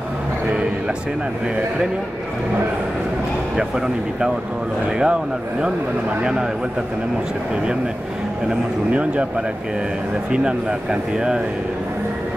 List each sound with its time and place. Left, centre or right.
3.5 s speech: centre
8.5 s speech: right
10.3 s speech: centre